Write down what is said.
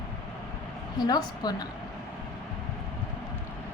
Hello Spona.